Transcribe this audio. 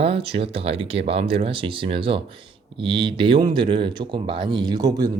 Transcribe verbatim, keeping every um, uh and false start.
줄였다가 이렇게 마음대로 할 수 있으면서 이 내용들을 조금 많이 읽어보는.